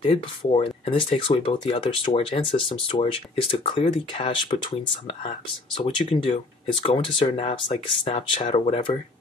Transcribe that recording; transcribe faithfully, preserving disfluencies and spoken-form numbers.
Did before, and this takes away both the other storage and system storage, is to clear the cache between some apps. So what you can do is go into certain apps like Snapchat or whatever,